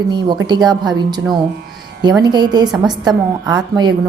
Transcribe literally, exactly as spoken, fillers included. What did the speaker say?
ఒకటిగా భావించునో, ఎవనికైతే సమస్తము ఆత్మయగునో.